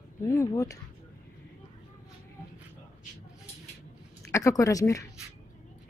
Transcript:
Ну вот. А какой размер?